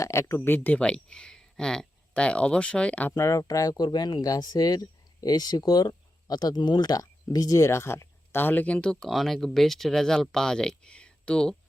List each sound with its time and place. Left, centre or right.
0.0 s speech: left
0.4 s speech: left
0.8 s speech: centre
3.2 s speech: left; by 11.5 s centre